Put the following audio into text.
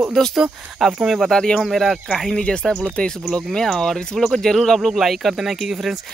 दोस्तों आपको मैं बता दिया हूँ मेरा कहानी जैसा बोलो तो इस ब्लॉग में, और इस ब्लॉग को जरूर आप लोग लाइक कर देना, क्योंकि फ्रेंड्स।